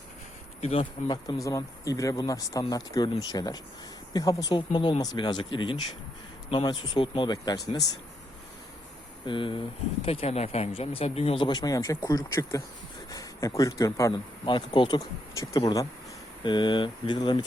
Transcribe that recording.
Gidona falan baktığımız zaman ibre, bunlar standart gördüğümüz şeyler. Bir hava soğutmalı olması birazcık ilginç. Normal su soğutmalı beklersiniz. Tekerler falan güzel. Mesela dün yolda başıma gelmiş şey, kuyruk çıktı. Yani kuyruk diyorum, pardon. Arka koltuk çıktı buradan. Vidaların bir